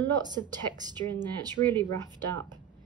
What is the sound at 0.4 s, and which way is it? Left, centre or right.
Speech, right.